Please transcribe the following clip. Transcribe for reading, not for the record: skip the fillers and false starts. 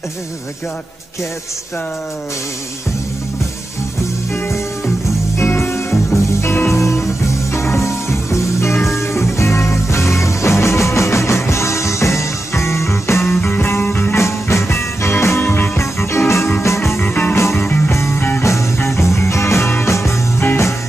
And I got cat stung.